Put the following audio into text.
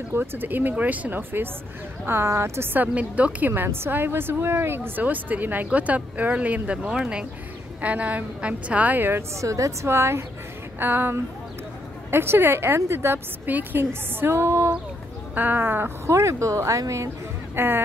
Go to the immigration office to submit documents. So I was very exhausted. I got up early in the morning and I'm tired. So that's why actually I ended up speaking so horrible. I mean,